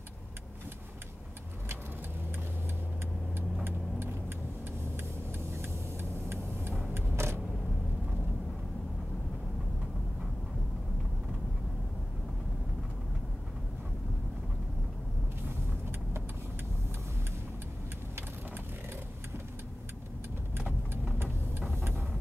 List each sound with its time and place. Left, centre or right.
6.2 s vehicle: right
21.2 s vehicle: right